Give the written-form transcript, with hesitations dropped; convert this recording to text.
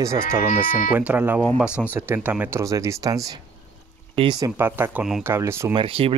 Hasta donde se encuentra la bomba son 70 metros de distancia y se empata con un cable sumergible.